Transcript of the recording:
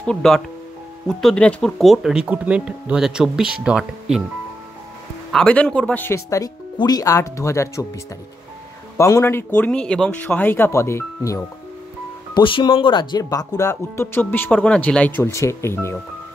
.uttardinajpurcourtrecruitment2024.in। আবেদন করবার শেষ তারিখ 20/8/2024 তারিখ। অঙ্গনওয়াড়ির কর্মী এবং সহায়িকা পদে নিয়োগ। পশ্চিমবঙ্গ রাজ্যের বাঁকুড়া, উত্তর 24 পরগনা জেলায় চলছে এই নিয়োগ।